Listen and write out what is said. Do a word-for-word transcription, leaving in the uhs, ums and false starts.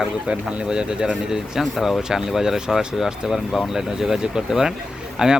Cargo pant হালনি বাজারে যারা নিতে চান, তারা অবশ্যই হালনি বাজারে সরাসরি আসতে পারেন বা অনলাইনে যোগাযোগ করতে পারেন। আমি।